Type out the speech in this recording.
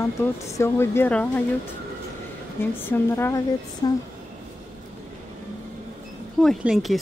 Тут все выбирают. Им все нравится. Ой, ленькие.